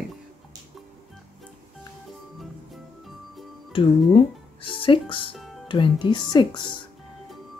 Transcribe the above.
2, 6, 26.